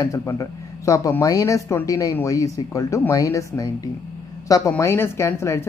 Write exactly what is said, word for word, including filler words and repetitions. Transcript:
Cancel பண்ணுறேன். So அப்போ minus twenty nine y is equal to minus nineteen. So அப்போ minus cancel ஆயிடுச்சு.